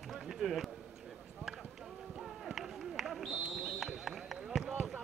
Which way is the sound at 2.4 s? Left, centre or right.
Centre.